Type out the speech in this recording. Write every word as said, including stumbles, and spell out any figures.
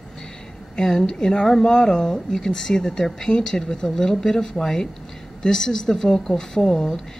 And in our model, you can see that they're painted with a little bit of white. This is the vocal fold.